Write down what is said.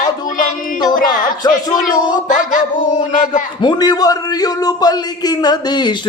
రాక్షసులు పగబూనగ మునివర్యులు పలికినది.